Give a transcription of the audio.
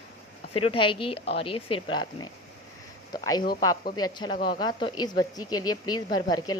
फिर उठाएगी और ये फिर परात में। तो I hope आपको भी अच्छा लगा होगा। तो इस बच्ची के लिए प्लीज़ भर भर के।